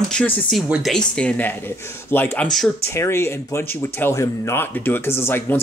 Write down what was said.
I'm curious to see where they stand at it. Like, I'm sure Terry and Bunchy would tell him not to do it because it's like, once